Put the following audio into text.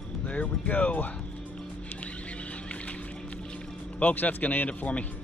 There we go. Folks, that's gonna end it for me.